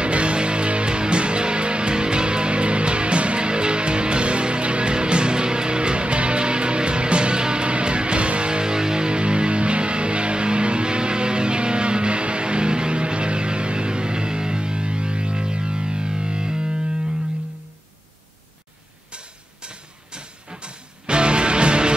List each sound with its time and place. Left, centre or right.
0.0 s music: right
19.1 s music: right